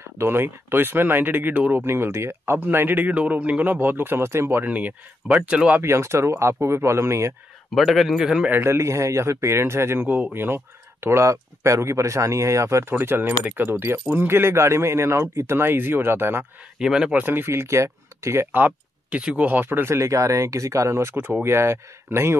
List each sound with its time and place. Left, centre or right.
0.2 s speech: right
1.8 s speech: right
3.2 s speech: centre
5.8 s speech: right
7.7 s a man's voice: centre
8.6 s speech: right
10.0 s speech: right
16.7 s speech: centre
17.1 s speech: right
18.5 s speech: right